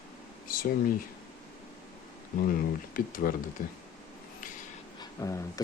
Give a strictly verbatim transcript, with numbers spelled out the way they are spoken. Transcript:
сьома нуль нуль. Підтвердити. Е,